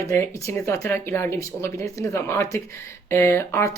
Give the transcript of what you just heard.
İçinize atarak ilerlemiş olabilirsiniz ama artık.